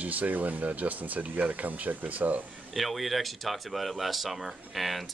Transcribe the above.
Did you say when Justin said you got to come check this out? You know, we had actually talked about it last summer, and